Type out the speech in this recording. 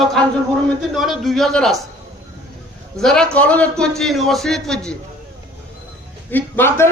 কাঞ্চনপুরর মধ্যে নইলে 2000 আছে। যারা কলেজত ফইজ্জে, ইউনিভার্সিটিত ফইজ্জে, মাদ্রাসা।